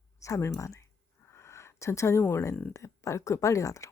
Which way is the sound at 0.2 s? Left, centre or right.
Left.